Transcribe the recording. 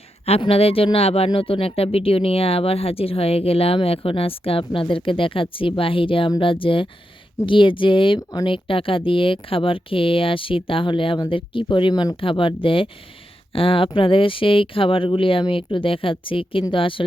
আপনাদের জন্য আবার নতুন একটা ভিডিও নিয়ে আবার হাজির হয়ে গেলাম। এখন আজকে আপনাদেরকে দেখাচ্ছি বাহিরে আমরা যে গিয়ে যে অনেক টাকা দিয়ে খাবার খেয়ে আসি, তাহলে আমাদের কি পরিমাণ খাবার দেয়, আপনাদের সেই খাবারগুলি আমি একটু দেখাচ্ছি। কিন্তু আসলে।